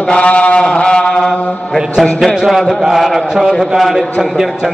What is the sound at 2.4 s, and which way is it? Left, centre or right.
A man's voice, centre.